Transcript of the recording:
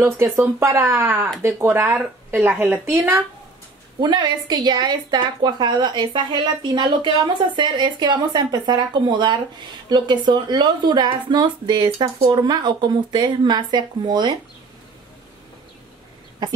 Los que son para decorar la gelatina. Una vez que ya está cuajada esa gelatina, lo que vamos a hacer es que vamos a empezar a acomodar lo que son los duraznos de esta forma o como ustedes más se acomoden. Así.